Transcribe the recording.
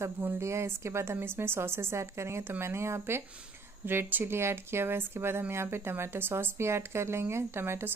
भून लिया है। इसके बाद हम इसमें सॉसेस ऐड करेंगे। तो मैंने यहाँ पे red chilli add किया हुआ है। इसके बाद हम यहाँ पे टमाटो सॉस भी ऐड कर लेंगे। टमाटो।